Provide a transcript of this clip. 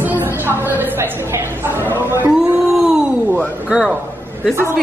This is the chocolate with spiced pecan. Ooh, girl, this is